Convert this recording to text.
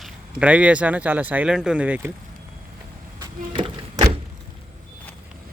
Drive చేశాను, చాలా silent ఉంది వెహికల్.